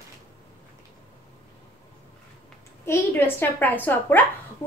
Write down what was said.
এই ড্রেসটার প্রাইসও আপুরা